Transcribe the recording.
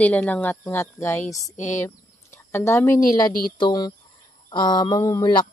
Sila ng ngat-ngat, guys. Eh, ang dami nila ditong mamumulak.